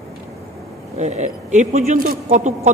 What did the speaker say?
এই পর্যন্ত কত?